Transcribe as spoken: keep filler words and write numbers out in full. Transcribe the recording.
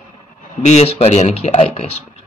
B square यानी कि आई का स्क्वायर।